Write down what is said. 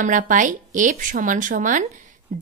আমরা পাই এফ সমান সমান।